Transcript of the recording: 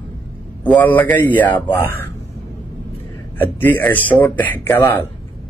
Waa laga yaabaa haddii ay soo dhex galaan.